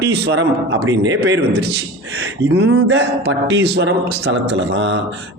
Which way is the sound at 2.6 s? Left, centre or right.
Right.